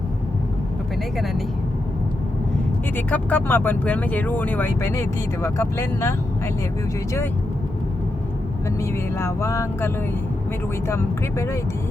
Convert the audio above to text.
เราไปไหนกันอันนี้ นี่ที่ขับขับมาเพื่อนๆไม่ใช่รู้นี่ว่าไปไหนที่แต่ว่าขับเล่นนะไอเหลียวิวเฉยๆ มันมีเวลาว่างก็เลย ไม่รู้อีทำคลิปไปเลยดี